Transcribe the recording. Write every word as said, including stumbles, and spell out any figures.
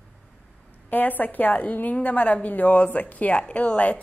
Essa aqui é a linda, maravilhosa, que é a Electric.